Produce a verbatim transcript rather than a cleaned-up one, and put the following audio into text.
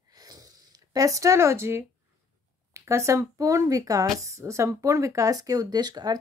पेस्टालॉजी का संपूर्ण विकास संपूर्ण विकास के उद्देश्य।